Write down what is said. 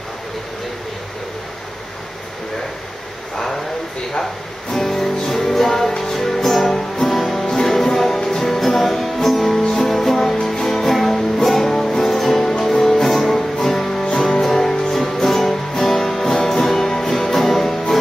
ครับวันนี้จะมาเล่นเพลงเธอที่รักฉันนะครับ นะ3 4ครับ